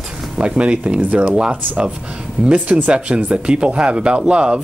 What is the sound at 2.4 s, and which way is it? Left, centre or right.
Speech, right.